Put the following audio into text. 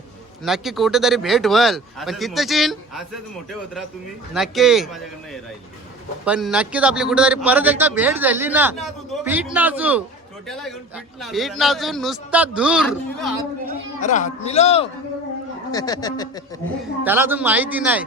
नक्की कुठेतरी भेट व्हल, पण तिथं असंच मोठे होत राहा तुम्ही. नक्की. माझ्याकडनं हे राहील. पण नक्कीच आपली कुठेतरी परत एकदा भेट झाली ना, पीठ नाचू. छोट्याला घेऊन फिट ना. पीठ नाचू नुसता धूर. अरे हात मिलो, त्याला अजून माहिती नाही.